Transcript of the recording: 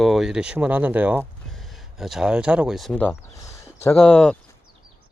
이렇게 심어 놨는데요. 잘 자라고 있습니다. 제가.